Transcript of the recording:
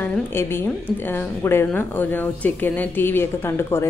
ഞാനും എബിയും കൂടെ ഇരുന്ന് ഒരു ഉച്ചയ്ക്ക് തന്നെ TV ഒക്കെ കണ്ട് കുറേ.